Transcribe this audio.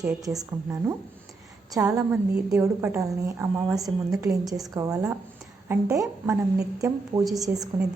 Share చేసుకుంటున్నాను. చాలామంది దేవుడి పటాలని అమావాస్య ముందు క్లీన్ చేసుకోవాలా అంటే మనం నిత్యం పూజ చేసుకునే.